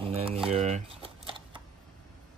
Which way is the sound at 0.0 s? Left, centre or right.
Centre.